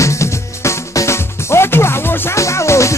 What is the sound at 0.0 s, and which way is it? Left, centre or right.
Music, left.